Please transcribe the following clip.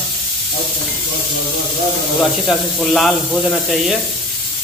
पूरा अच्छी तरह से इसको लाल हो जाना चाहिए।